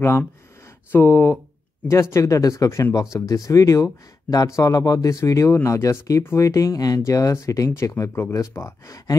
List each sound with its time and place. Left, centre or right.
0.9 s speech: left
4.7 s speech: left
7.1 s speech: left
8.8 s speech: left